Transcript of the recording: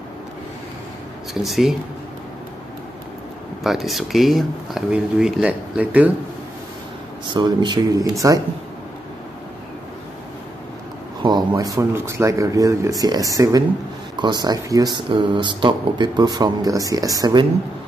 As you can see, but it's okay, I will do it later. So let me show you the inside. Wow, my phone looks like a real Galaxy S7 because I've used a stock wallpaper from Galaxy S7.